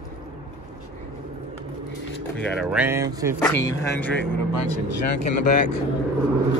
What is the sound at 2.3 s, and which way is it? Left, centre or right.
Speech, centre.